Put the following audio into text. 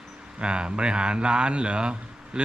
บริหารร้านเหรอ